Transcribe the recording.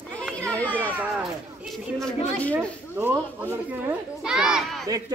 नहीं गिरा पाया है। कितनी लड़की बची है? 2 और लड़के हैं 4। देखते।